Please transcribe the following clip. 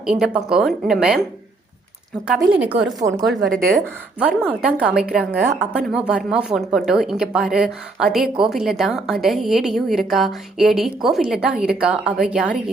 இந்த பக்கம் நம்ம கபிலனுக்கு ஒரு ஃபோன் கால் வருது. வர்மாவை தான் காமிக்கிறாங்க. அப்போ நம்ம வர்மா ஃபோன் போட்டோம், இங்கே பாரு, அதே கோவிலில் தான் அந்த ஏடியும் இருக்கா, ஏடி கோவிலில் தான் இருக்கா, அவள் யார்?